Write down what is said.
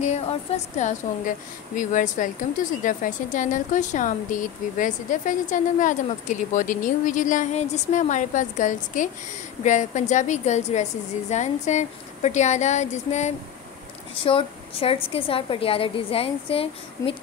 और first class होंगे। Viewers, welcome to Sidra fashion channel को शामदीद। Viewers, Sidra fashion channel में आज हम आपके लिए बहुत ही न्यू वीडियो लाए हैं, जिसमें हमारे पास गर्ल्स के पंजाबी girls dresses designs हैं, पटियाला, जिसमें शॉर्ट शर्ट्स के साथ पटियाला डिज़ाइंस हैं। उम्मीद।